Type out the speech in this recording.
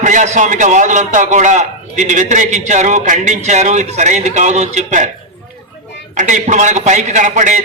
ప్రజాస్వామిక వాదులంతా కూడా దీన్ని వ్యతిరేకించారు, ఖండించారు, ఇది సరైంది కాదు అని చెప్పారు. అంటే ఇప్పుడు మనకు పైకి కనపడే